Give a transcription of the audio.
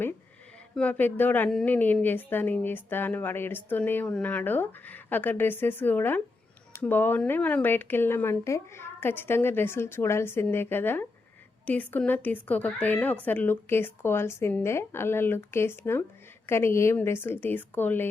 మా పెద్దోడు అన్నీ నేను చేస్తా నేను చేస్తా అని వాడు ఏడుస్తూనే ఉన్నాడు. అక్కడ డ్రెస్సెస్ కూడా బాగున్నాయి. మనం బయటకు వెళ్ళినామంటే ఖచ్చితంగా డ్రెస్సులు చూడాల్సిందే కదా. తీసుకున్నా తీసుకోకపోయినా ఒకసారి లుక్ వేసుకోవాల్సిందే. అలా లుక్ వేసినాం, కానీ ఏం డ్రెస్సులు తీసుకోలేదు.